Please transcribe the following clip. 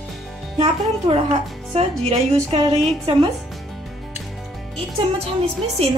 यहाँ पर हम थोड़ा सा जीरा यूज कर रहे हैं, 1 चम्मच। 1 चम्मच हम इसमें सेंधा